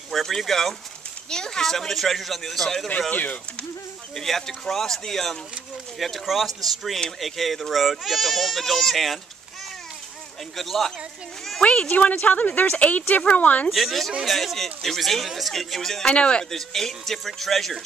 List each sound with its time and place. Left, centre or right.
0.1 s speech: centre
1.3 s speech: centre
3.1 s speech: left
4.1 s speech: centre
10.5 s speech: centre
11.6 s speech: left
13.7 s speech: centre
16.1 s speech: left
16.4 s speech: centre